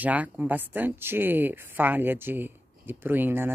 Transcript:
Já com bastante falha de pruína na